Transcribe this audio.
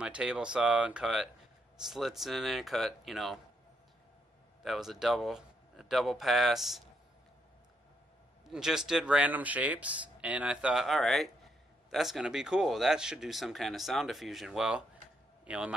My table saw and cut slits in it, cut, you know, that was a double pass. And just did random shapes, and I thought, all right, that's going to be cool. That should do some kind of sound diffusion. Well, you know, in